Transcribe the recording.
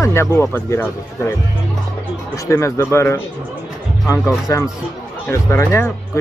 Nebuvo pats geriausias, tikrai. Už tai mes dabar Uncle Sam's restorane,